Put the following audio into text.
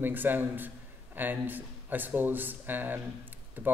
Sound, and I suppose the